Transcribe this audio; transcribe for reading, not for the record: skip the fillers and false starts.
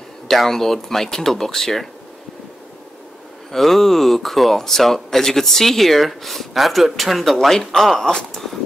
Download my Kindle books here. Oh, cool. So as you can see here, I have to turn the light off.